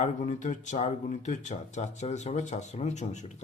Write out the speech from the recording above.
গুণিত 4 গুণিত 4, 4 4 16, 4 16 64।